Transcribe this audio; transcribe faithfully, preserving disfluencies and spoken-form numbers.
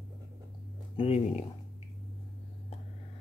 Revenue.